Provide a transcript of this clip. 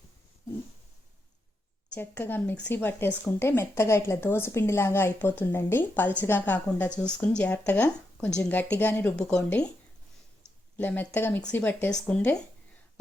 చక్కగా మిక్సీ పట్టేసుకుంటే మెత్తగా ఇట్లా దోసపిండిలాగా అయిపోతుందండి. పల్చగా కాకుండా చూసుకుని జాగ్రత్తగా కొంచెం గట్టిగానే రుబ్బుకోండి. ఇలా మెత్తగా మిక్సీ పట్టేసుకుంటే.